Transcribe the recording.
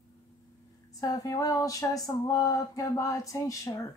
So if you will, show some love, go buy a t-shirt.